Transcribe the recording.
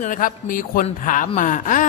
นะครับ มีคนถามมา